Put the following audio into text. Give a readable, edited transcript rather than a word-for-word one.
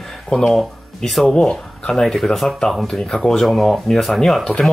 この理想を叶えてくださった本当に加工場の皆さんにはとても。